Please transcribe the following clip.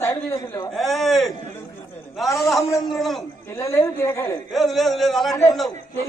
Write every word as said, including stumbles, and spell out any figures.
Side business లేవా? ఏయ్, నారదామునేంద్రుడను. పిల్ల లేదు, బీరకాయ లేదు. లేదు లేదు లేదు, అలాంటివి ఉండవు.